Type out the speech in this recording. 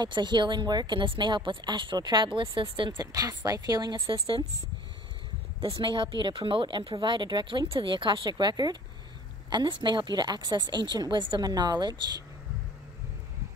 Types of healing work, and this may help with astral travel assistance and past life healing assistance. This may help you to promote and provide a direct link to the Akashic Record, and this may help you to access ancient wisdom and knowledge.